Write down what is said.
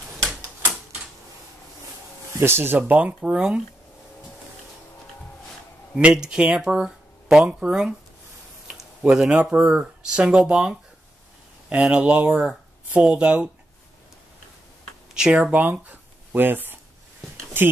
This is a bunk room, mid-camper bunk room with an upper single bunk and a lower fold-out chair bunk with